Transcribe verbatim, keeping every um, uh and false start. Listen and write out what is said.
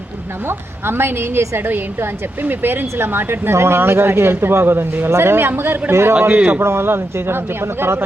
అనుకుంటున్నాము, అమ్మాయిని ఏం చేశాడో ఏంటో అని చెప్పి మీ పేరెంట్స్ ఇలా మాట్లాడుతున్నారు. మా నాన్నగారికి హెల్త్ బాగోదండి. అలాగే సరే, మీ అమ్మగారు కూడా వేరే వాళ్ళు చెప్పడం వల్ల నేను చేశానని చెప్పి తర్వాత.